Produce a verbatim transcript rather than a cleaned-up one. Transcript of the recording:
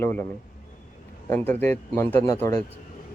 मी. नंतर ते म्हणतात ना थोडंच.